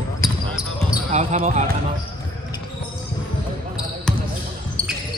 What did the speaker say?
嗌 time out，嗌 time out。